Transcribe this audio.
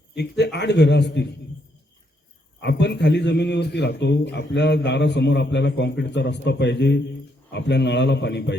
1 ते 8 घरं असतील. आपण खाली जमिनीवरती राहतो. आपल्या दारासमोर आपल्याला कॉन्क्रीटचा रस्ता पाहिजे, आपल्या नळाला पाणी पाहिजे.